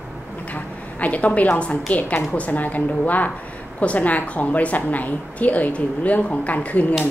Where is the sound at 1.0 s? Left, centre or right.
Left.